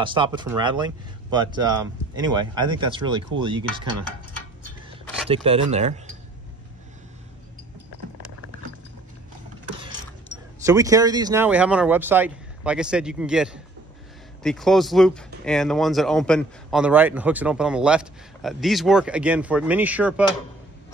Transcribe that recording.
Stop it from rattling. But anyway, I think that's really cool that you can just kind of stick that in there. So we carry these now. We have them on our website. Like I said, you can get the closed loop and the ones that open on the right and hooks that open on the left. These work, again, for Mini Sherpa.